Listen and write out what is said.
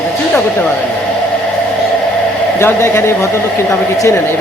চিন্তা করতে পারবেন না। যাও দেখেন এই ভদ্রলোক কিন্তু আমাকে চেনে না।